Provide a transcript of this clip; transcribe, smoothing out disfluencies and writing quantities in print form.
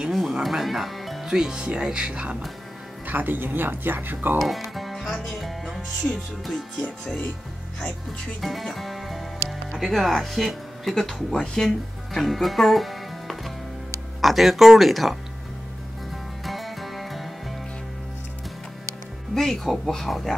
名模们呢最喜爱吃它们，它的营养价值高，它呢能迅速的减肥，还不缺营养。把这个土啊，先整个沟，把这个沟里头，胃口不好的。